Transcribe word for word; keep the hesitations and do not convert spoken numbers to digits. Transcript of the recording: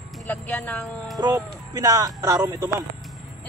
Nilagyan ng Pero pinararom ito, ma'am.